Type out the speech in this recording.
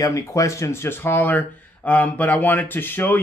You have any questions, just holler. But I wanted to show